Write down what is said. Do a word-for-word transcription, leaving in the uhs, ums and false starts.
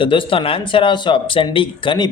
તો દોસ્તો, આન્સર આવશે ઓપ્શન ડી, ઘની.